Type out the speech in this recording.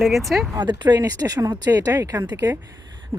লেগেছে। আমাদের train station হচ্ছে এটা, এখান থেকে।